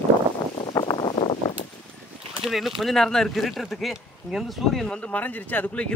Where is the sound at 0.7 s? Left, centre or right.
Left.